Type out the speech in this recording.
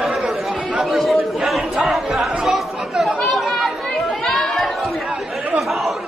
Let him talk. Let him talk.